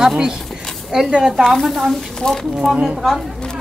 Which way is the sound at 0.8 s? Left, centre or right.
Centre.